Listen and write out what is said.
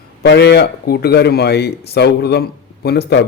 പഴയ കൂട്ടുകാരുമായി സൗഹൃദം പുനഃസ്ഥാപിക്കും.